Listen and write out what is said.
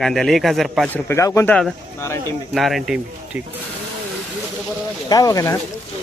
कांद्याला 1005 रुपये. गाव कोणता दादा? नारायण टेंबी. नारायण टेंबी. ठीक. काय बघायला?